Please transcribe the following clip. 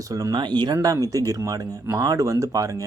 சொல்லணும்னா இரண்டாம் மித்து கிர் மாடுங்க. மாடு வந்து பாருங்கள்.